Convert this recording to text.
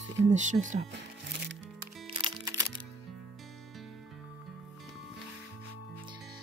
In the showstopper.